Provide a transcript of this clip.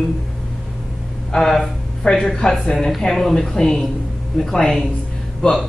Frederick Hudson and Pamela McLean's book,